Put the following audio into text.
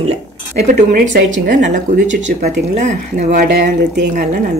இப்போ 2 மினிட்ஸ் ஆயிடுச்சுங்க. நல்லா கொதிச்சிடுச்சு பார்த்தீங்களா? அந்த வடை அந்த தேங்காயெல்லாம் நல்லா.